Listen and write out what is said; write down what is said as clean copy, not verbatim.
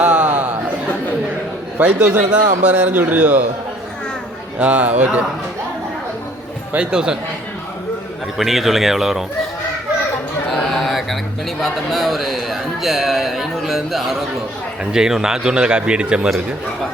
5000 தான் 50,000 சொல்கிறியோ? ஆ, ஓகே, 5000. இப்போ நீங்கள் சொல்லுங்கள், எவ்வளோ வரும்? கணக்கு பண்ணி பார்த்தோம்னா ஒரு 5,500லேருந்து 6 ரூபா வரும். 5,500. நான் சொன்னதை காப்பி அடித்த மாதிரி இருக்குது.